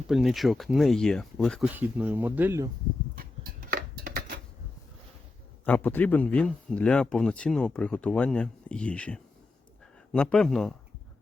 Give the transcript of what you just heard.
Пальничок не є легкохідною моделлю, а потрібен він для повноцінного приготування їжі. Напевно,